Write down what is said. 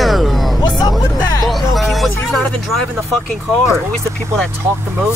What's up with that? Yo, he's not even driving the fucking car. Always the people that talk the most.